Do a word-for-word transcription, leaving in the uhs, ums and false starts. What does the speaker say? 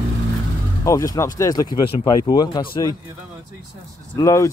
Oh, I've just been upstairs looking for some paperwork, I see. Plenty of M O T tests. Loads.